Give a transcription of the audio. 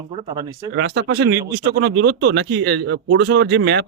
করে তারা নিশ্চয়ই রাস্তার পাশে নির্দিষ্ট কোনো দূরত্ব নাকি পৌরসভার যে ম্যাপ?